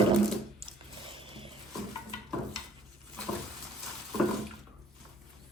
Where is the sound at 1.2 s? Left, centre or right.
Centre.